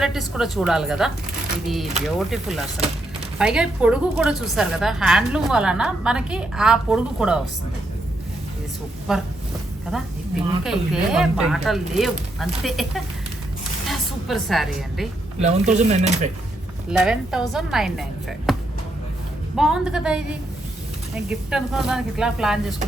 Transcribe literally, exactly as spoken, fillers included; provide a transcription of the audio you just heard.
Varieties కూడా చూడాలి కదా. ఇది బ్యూటిఫుల్ అసలు. పైగా ఈ పొడుగు కూడా చూసారు కదా, హ్యాండ్లూమ్ వలన మనకి ఆ పొడుగు కూడా వస్తుంది. ఇది సూపర్ కదా. ఈ పింక్ అయితే మాటలు లేవు, అంతే. సూపర్ శారీ అండి. Eleven thousand nine nine five. Eleven thousand nine nine five. బాగుంది కదా ఇది. నేను గిఫ్ట్ అనుకున్న దానికి ఇట్లా ప్లాన్ చేసుకుంటాను.